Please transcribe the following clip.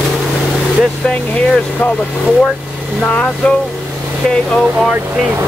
This thing here is called a Kort nozzle, K-O-R-T.